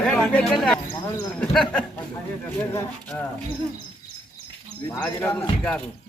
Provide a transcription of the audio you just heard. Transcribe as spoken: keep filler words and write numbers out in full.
బాగా తినకు, చికాకు.